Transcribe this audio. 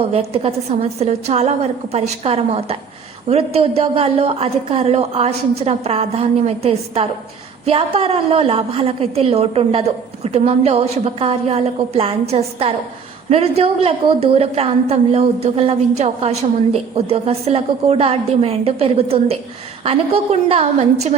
వ్యక్తిగత సమస్యలు చాలా వరకు పరిష్కారం అవుతాయి. వృత్తి ఉద్యోగాల్లో అధికారులు ఆశించిన ప్రాధాన్యం అయితే ఇస్తారు. వ్యాపారాల్లో లాభాలకైతే లోటు ఉండదు. కుటుంబంలో శుభకార్యాలకు ప్లాన్ చేస్తారు. నిరుద్యోగులకు దూర ప్రాంతంలో ఉద్యోగం లభించే అవకాశం ఉంది. ఉద్యోగస్తులకు కూడా డిమాండ్ పెరుగుతుంది. అనుకోకుండా మంచి